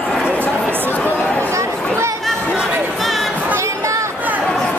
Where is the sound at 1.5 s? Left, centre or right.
Right.